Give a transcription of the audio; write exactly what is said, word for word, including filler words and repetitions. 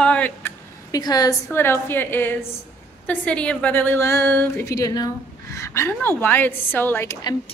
Park because Philadelphia is the city of brotherly love, if you didn't know. I don't know why it's so like empty.